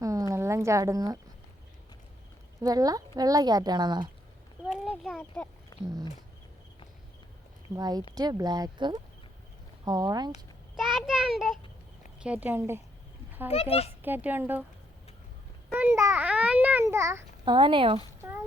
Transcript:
വെള്ളം ചാടുന്നു. വെള്ള വെള്ള ക്യാറ്റാണെന്നാ? White, black, orange. Cat ഉണ്ട്. Hi guys, cat കണ്ടോ? ആനയോ?